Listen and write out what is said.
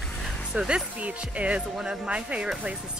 So this beach is one of my favorite places.